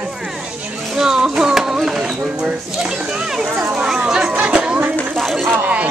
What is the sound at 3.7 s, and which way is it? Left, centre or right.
Chatter, centre.